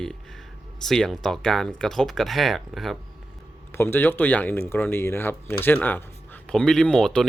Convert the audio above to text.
เสี่ยงต่อการกระทบกระแทกนะครับ ผมจะยกตัวอย่างอีกหนึ่งกรณีนะครับ อย่างเช่นผมมีรีโมทตัว